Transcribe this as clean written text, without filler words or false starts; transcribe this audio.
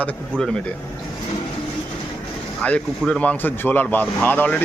হাতে কুকুরের মেটে। আজ কুকুরের মাংসের ঝোল আর ভাত, ভাত অলরেডি।